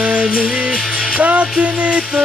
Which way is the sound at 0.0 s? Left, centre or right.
Right.